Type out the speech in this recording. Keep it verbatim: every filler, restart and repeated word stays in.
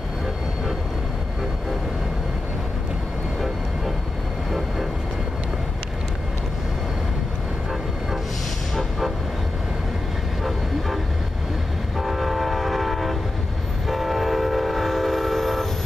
(no speech)